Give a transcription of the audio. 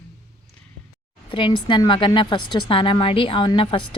Friends, ನನ್ನ ಮಗನ್ನ first ಸ್ನಾನ ಮಾಡಿ ಅವನ್ನ ಫಸ್ಟ್.